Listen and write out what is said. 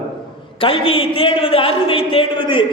கல்வியை தேடுவது, அறிவை தேடுவது.